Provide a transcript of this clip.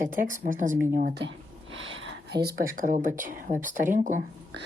Цей текст можна змінювати. ISP робить веб-сторінку.